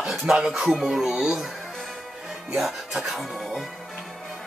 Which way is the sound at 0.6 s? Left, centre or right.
Centre.